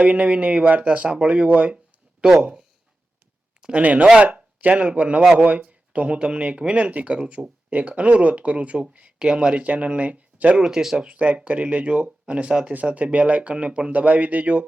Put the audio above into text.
આવી નવી નવી વાર્તા સાંભળવી હોય તો અને નવા ચેનલ પર નવા હોય તો હું તમને એક વિનંતી કરું છું, એક અનુરોધ કરું છું કે અમારી ચેનલને જરૂરથી સબસ્ક્રાઈબ કરી લેજો અને સાથે સાથે બેલ આઇકનને પણ દબાવી દેજો.